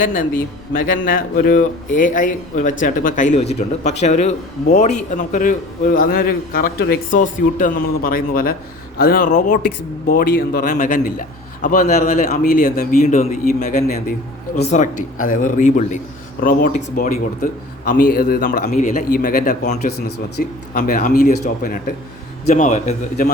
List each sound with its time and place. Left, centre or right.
0.0 s speech: left